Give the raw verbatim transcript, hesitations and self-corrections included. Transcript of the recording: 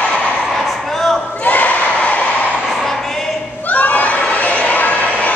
Does that spell? Does that mean?